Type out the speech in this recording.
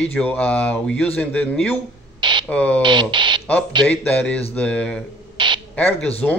Video, we're using the new update that is the ErgoZoom.